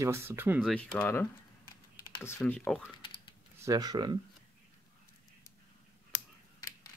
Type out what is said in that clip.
Hier was zu tun, sehe ich gerade. Das finde ich auch sehr schön.